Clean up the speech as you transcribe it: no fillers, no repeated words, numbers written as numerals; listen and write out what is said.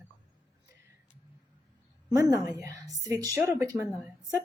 Минає. Світ що робить минає? Це